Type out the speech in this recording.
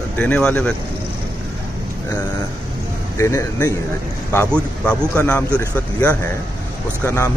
देने वाले व्यक्ति देने नहीं, बाबू का नाम जो रिश्वत लिया है उसका नाम।